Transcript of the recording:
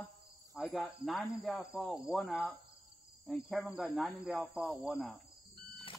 I got 9 in the outfall, 1 out, and Kevin got 9 in the outfall, 1 out.